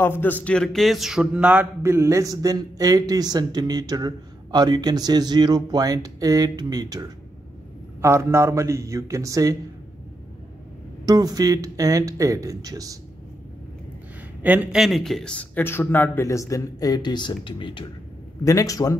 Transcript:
Of the staircase should not be less than 80 centimeter, or you can say 0.8 meter, or normally you can say 2 feet and 8 inches. In any case, it should not be less than 80 centimeter. The next one.